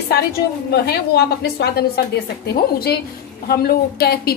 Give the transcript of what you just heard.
सारे जो हैं वो आप अपने स्वाद अनुसार दे सकते हो। मुझे हम लोग क्या।